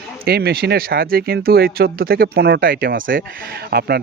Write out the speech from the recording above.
এই মেশিনের সাহায্যে কিন্তু এই 14 থেকে 15টা আইটেম আছে আপনার।